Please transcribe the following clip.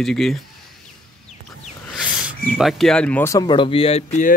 गई। बाकी आज मौसम बड़ो VIP है।